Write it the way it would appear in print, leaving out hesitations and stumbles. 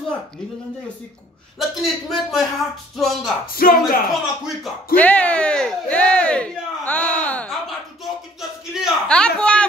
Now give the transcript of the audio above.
What? Nililala njaa hiyo siku. Lakini it made my heart stronger. Stronger. My stomach quicker. Hey, hey. Ah. Hapa hatutoki, tutashikilia. Hapo.